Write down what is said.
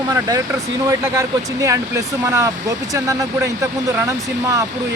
మన డైరెక్టర్ శ్రీను వైట్ల గారికి వచ్చింది. అండ్ ప్లస్ మన గోపిచంద్ అన్నకు కూడా ఇంతకుముందు రణం సినిమా అప్పుడు.